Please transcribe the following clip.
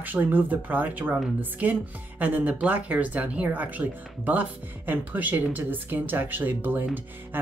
Actually move the product around in the skin, and then the black hairs down here actually buff and push it into the skin to actually blend.